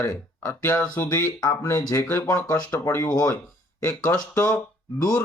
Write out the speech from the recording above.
અત્યાર સુધી આપને જે કંઈ પણ કષ્ટ પડ્યું હોય એ કષ્ટ દૂર.